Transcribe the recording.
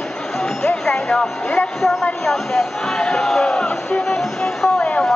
現在の有楽町マリオンで結成20周年記念公演を。